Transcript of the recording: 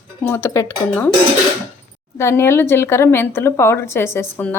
మూత పెట్టుకుందాం. ధనియాలు, జీలకర్ర, మెంతులు పౌడర్ చేసేసుకుందాం.